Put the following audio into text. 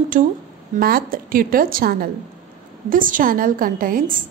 To MathTutor channel. This channel contains